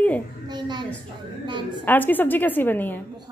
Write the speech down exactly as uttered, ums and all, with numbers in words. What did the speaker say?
है? नहीं, आज की सब्जी कैसी बनी है?